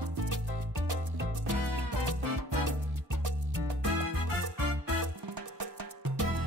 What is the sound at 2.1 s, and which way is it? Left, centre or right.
Salsa music, right.